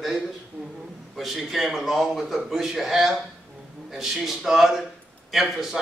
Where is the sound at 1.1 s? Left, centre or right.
Centre.